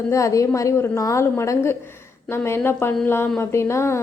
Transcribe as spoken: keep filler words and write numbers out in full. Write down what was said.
வந்து அதே மாதிரி ஒரு நாலு மடங்கு நம்ம என்ன பண்ணலாம் அப்படின்னா.